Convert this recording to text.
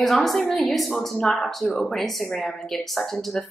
It was honestly really useful to not have to open Instagram and get sucked into the